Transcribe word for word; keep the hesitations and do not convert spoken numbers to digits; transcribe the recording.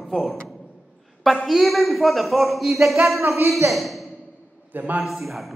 Fall. But even before the fall, in the Garden of Eden, the man still had to.